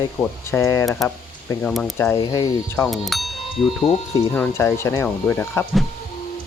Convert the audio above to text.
กดแชร์นะครับ เป็นกำลังใจให้ช่อง YouTube ศรีธนญชัย Channel ด้วยนะครับ